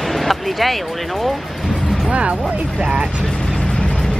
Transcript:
Lovely day all in all. Wow, what is that?